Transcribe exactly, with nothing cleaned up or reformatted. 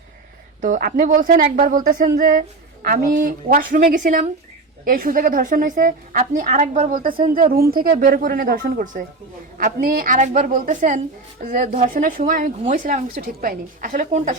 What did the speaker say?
তো আপনি বলছেন, একবার বলতেছেন যে আমি ওয়াশরুমে গেছিলাম, এই সুযোগে ধর্ষণ হয়েছে। আপনি আরেকবার বলতেছেন যে রুম থেকে বের করে নিয়ে ধর্ষণ করছে। আপনি আরেকবার বলতেছেন যে ধর্ষণের সময় আমি ঘুমোইছিলাম, আমি কিছু ঠিক পাইনি। আসলে কোনটা?